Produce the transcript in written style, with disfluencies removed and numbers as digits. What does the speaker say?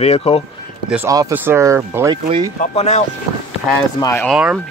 Vehicle. This officer, Blakely, Pop on out. Has my arm.